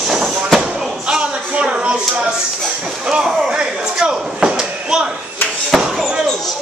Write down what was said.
Out of the corner, Rosas. Hey, let's go. 1, 2.